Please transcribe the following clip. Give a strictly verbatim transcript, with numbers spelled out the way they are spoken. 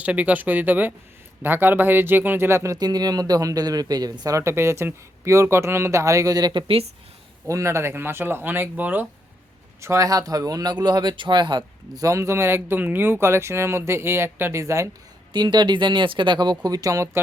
বিকাশ করে দিতে হবে। ঢাকার বাইরে যে কোনো জেলায় আপনারা তিন দিনের মধ্যে হোম ডেলিভারি পেয়ে যাবেন। সালোয়ারটা পেয়ে যাচ্ছেন পিওর কটনের মধ্যে আড়াই গজের একটা পিস। ওড়নাটা দেখেন মাশাআল্লাহ অনেক বড়, ছয় হাত হবে, ওড়নাগুলো হবে ছয় হাত। জমজমের একদম নিউ কালেকশনের মধ্যে এই একটা ডিজাইন, তিনটা ডিজাইনই আজকে দেখাবো, খুবই চমৎকার।